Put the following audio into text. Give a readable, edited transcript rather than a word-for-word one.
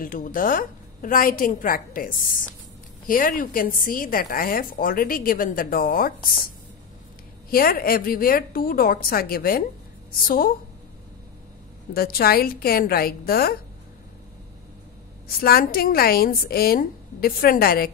Do the writing practice. Here you can see that I have already given the dots. Here everywhere two dots are given, so the child can write the slanting lines in different directions.